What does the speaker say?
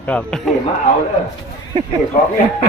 ครับ นี่มาเอาเด้อ นี่ของเนี่ย